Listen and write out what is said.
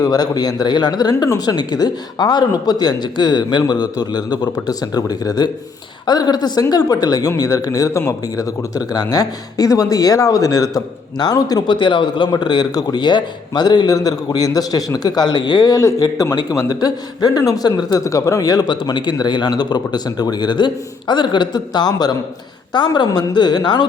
வரக்கூடிய இந்த ரயிலானது 2 நிமிஷம் நிற்கிது. 6:35க்கு மேல்மருவத்தூரிலிருந்து புறப்பட்டு சென்று விடுகிறது. அதற்கடுத்து செங்கல்பட்டுலையும் இதற்கு நிறுத்தம் அப்படிங்கிறத கொடுத்துருக்குறாங்க. இது வந்து 7வது நிறுத்தம். 437வது கிலோமீட்டர் இருக்கக்கூடிய மதுரையிலிருந்து இருக்கக்கூடிய இந்த ஸ்டேஷனுக்கு காலையில் 7-8 மணிக்கு வந்துட்டு 2 நிமிஷம் நிறுத்தத்துக்கு அப்புறம் 7:10 மணிக்கு இந்த ரயிலானது புறப்பட்டு சென்று விடுகிறது. அதற்கடுத்து தாம்பரம் வந்து 400.